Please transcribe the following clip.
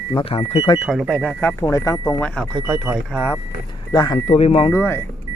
มะขามค่อยๆถอยลงไปนะครับพวงมาลัยตั้งตรงไว้อ้าวค่อยๆถอยครับ แล้วหันตัวไปมองด้วย